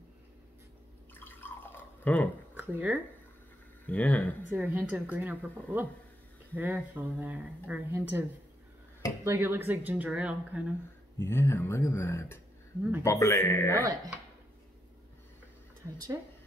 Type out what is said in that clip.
Oh. Clear? Yeah. Is there a hint of green or purple? Oh, careful there. Or a hint of, like it looks like ginger ale, kind of. Yeah, look at that. I can Bubbly. Smell it. Touch it.